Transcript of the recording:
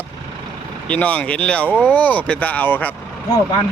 พี่น้องเห็นแล้วโอ้เป็นตาเอาครับ โอ้บ้าน